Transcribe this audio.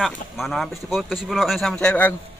Mano habis diputus pulo ni samo cewek aku.